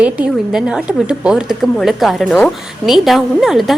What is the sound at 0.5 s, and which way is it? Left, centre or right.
A woman's voice, centre.